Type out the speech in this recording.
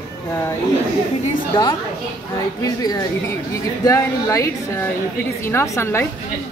If it is dark, it will be. If there are any lights, if it is enough sunlight,